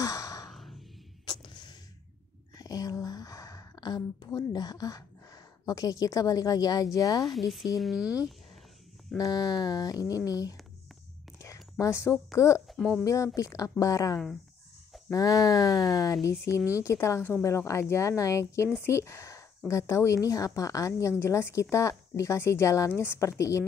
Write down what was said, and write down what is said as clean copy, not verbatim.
Elah, ampun dah ah. Oke, kita balik lagi aja di sini. Nah, ini nih. Masuk ke mobil pick up barang. Nah, di sini kita langsung belok aja, naikin si nggak tahu ini apaan, yang jelas kita dikasih jalannya seperti ini.